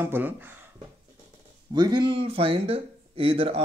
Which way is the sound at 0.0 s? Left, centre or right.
Centre.